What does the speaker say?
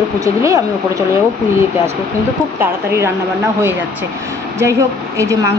পুছে দিলেই আমি ওপরে চলে যাবো, পুজো দিতে আসবো। কিন্তু খুব তাড়াতাড়ি রান্নাবান্না হয়ে যাচ্ছে। যাই হোক, এই যে মাংস।